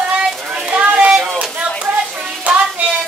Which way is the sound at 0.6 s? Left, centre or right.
Right.